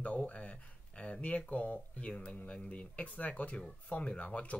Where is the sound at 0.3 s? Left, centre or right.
Left.